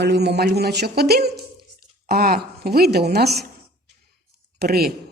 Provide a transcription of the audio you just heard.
Малюємо малюночок 1, а вийде у нас при